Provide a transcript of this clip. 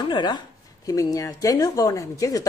Rồi đó thì mình chế nước vô này, mình chế từ.